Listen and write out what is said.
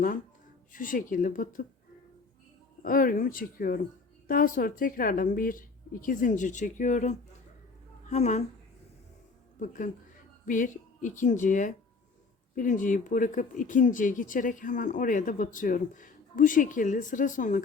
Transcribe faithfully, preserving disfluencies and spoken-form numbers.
Şu şekilde batıp örgümü çekiyorum. Daha sonra tekrardan bir iki zincir çekiyorum. Hemen bakın bir ikinciye, birinciyi bırakıp ikinciye geçerek hemen oraya da batıyorum. Bu şekilde sıra sonuna.